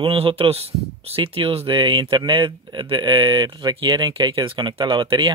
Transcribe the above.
Algunos otros sitios de internet requieren que hay que desconectar la batería.